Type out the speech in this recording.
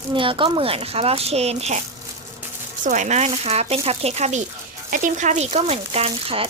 เนื้อก็เหมือนนะคะ ball chain tag สวยมากนะคะ เป็นคัพเค้กคาบิ ไอติมคาบิก็เหมือนกันค่ะ